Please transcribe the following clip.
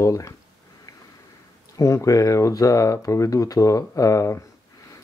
Comunque ho già provveduto a